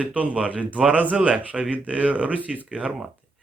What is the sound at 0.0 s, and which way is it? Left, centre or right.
Speech, right.